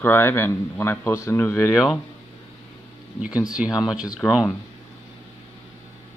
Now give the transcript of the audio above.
Subscribe, and when I post a new video, you can see how much it's grown.